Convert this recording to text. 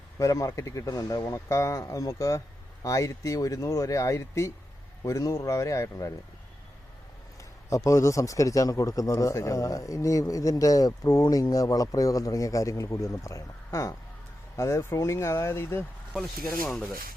വില മാർക്കറ്റിൽ കിട്ടുന്നുണ്ട്. ഉണക്ക നമുക്ക് 1100 വരെ, 1100 രൂപ വരെ ആയിട്ടുണ്ടായിരുന്നു. അപ്പോൾ ഇത് സംസ്കരിച്ചാണ് കൊടുക്കുന്നത്. ഇനി ഇതിന്റെ പ്രൂണിങ്, വളപ്രയോഗം തുടങ്ങിയ കാര്യങ്ങൾ കൂടി ഒന്ന് പറയണം. അത് പ്രൂണിങ്, അതായത് ഇത് പോലെ ശിഖരങ്ങളുണ്ട്.